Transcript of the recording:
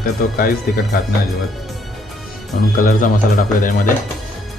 तर तो काहीच तिखट खात नाही अजिबात, म्हणून कलरचा मसाला टाकूया त्यामध्ये.